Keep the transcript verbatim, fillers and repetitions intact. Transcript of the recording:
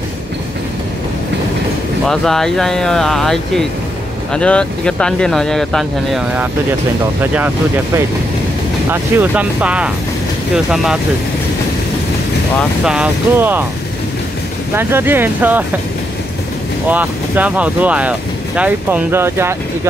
哇塞，一三一 R I G，啊，就一个单电筒，一个单前电筒，啊，四节水斗车加四节废土，啊，七五三八啊，七五三八四，哇塞，好酷哦！蓝色电源车，哇，这样跑出来了，加一篷车加一个。